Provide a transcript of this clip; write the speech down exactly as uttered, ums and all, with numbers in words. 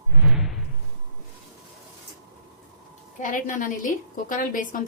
ಕ್ಯಾರೆಟ್ನ ನಾನಿಲ್ಲಿ ಕುಕ್ಕರಲ್ಲಿ ಬೇಯಿಸ್ಕೊಂತ.